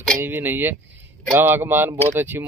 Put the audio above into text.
कहीं भी नहीं है। गाँव का मान बहुत अच्छी।